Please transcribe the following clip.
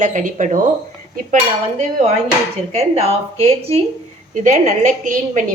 கடிப்படும். இப்போ நான் வந்து வாங்கி வச்சுருக்கேன் இந்த 1/2 kg இதை நல்லா க்ளீன் பண்ணி.